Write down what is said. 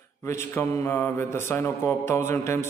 which come with the Sinocope 1000 times.